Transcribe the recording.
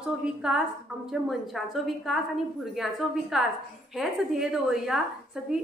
विकास, आमच्या मनशाचो विकास आनी भुरग्यांचो विकास हेंच ध्येय दवरया सगळीं.